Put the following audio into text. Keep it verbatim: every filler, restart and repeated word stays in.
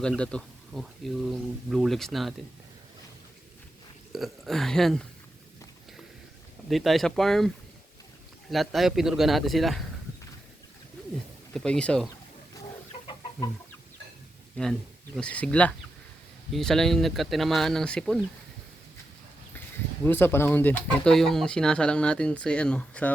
Maganda to. Oh, yung blue legs natin. Ayan. Update tayo sa farm. Lahat tayo pinurga natin sila. Ito pa yung isa oh. Hmm. Yan, yung sisigla. Yung isa lang yung nagkatinamaan ng sipon. Siguro sa panahon din. Ito yung sinasalang natin sa ano, sa.